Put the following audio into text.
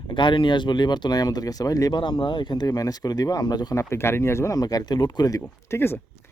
গাড়ি নিয়ে আসবো, লেবার তো নাই আমাদের কাছে। ভাই লেবার আমরা এখান থেকে ম্যানেজ করে দিব। আমরা যখন আপনি গাড়ি নিয়ে আসবেন আমরা গাড়িতে লোড করে দিব, ঠিক আছে?